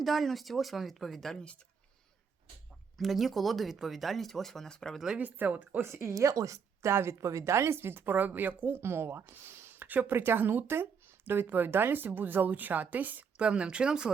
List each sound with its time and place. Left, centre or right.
0.0 s speech: centre
3.0 s speech: centre
4.9 s speech: centre
5.2 s speech: right
5.8 s speech: right
6.1 s speech: right; by 14.1 s centre